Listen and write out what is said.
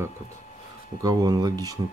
Так вот. У кого аналогичный.